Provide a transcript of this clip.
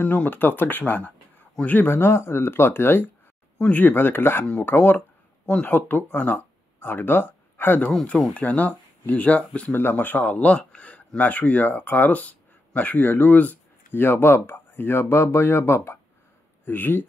انه ما تطرطقش معنا. ونجيب هنا ال plat تاعي ونجيب هذاك اللحم المكور ونحطه هنا هكذا. هذا هو مثوم تاعنا déjà، بسم الله ما شاء الله، مع شوية قارص مع شوية لوز، يا بابا يا بابا يا بابا يجي.